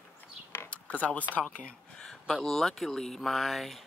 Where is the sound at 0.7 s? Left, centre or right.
Left.